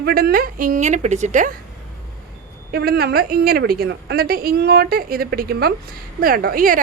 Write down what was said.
ഇവിടുന്ന് ഇങ്ങനെ പിടിച്ചിട്ട് ഇവിടുന്ന് നമ്മൾ ഇങ്ങനെ പിടിക്കുന്നു. എന്നിട്ട് ഇങ്ങോട്ട് ഇത് പിടിക്കുമ്പം ഇത് കണ്ടോ, ഈ ഒരു